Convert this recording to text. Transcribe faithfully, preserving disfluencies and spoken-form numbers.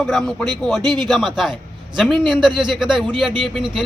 ગ્રામનું પડીકું અઢી વીઘામાં થાય. જમીનની અંદર જે છે કદાચ યુરિયા ડીએપીની થેલી.